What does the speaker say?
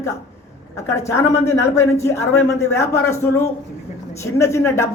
అక్కడ చాలా మంది 40 నుంచి 60 మంది వ్యాపారస్తులు చిన్న చిన్న డబ్బా.